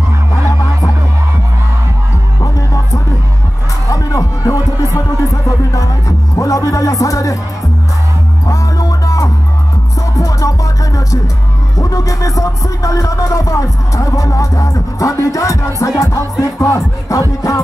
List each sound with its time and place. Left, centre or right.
3.9 s music: left
8.5 s music: left